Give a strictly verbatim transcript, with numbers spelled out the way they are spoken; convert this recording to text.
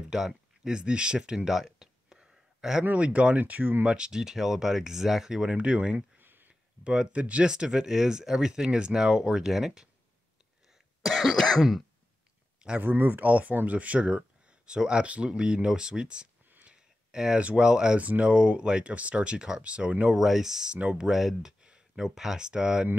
Done is the shift in diet. I haven't really gone into much detail about exactly what I'm doing, but the gist of it is everything is now organic. I've removed all forms of sugar, so absolutely no sweets, as well as no like of starchy carbs. So no rice, no bread, no pasta,